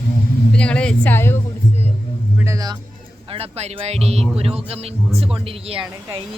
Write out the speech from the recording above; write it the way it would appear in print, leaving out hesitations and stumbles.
അപ്പൊ ഞങ്ങള് ചായ ഒക്കെ കുടിച്ച് ഇവിടെ അവിടെ പരിപാടി പുരോഗമിച്ചു കൊണ്ടിരിക്കുകയാണ്. കഴിഞ്ഞ.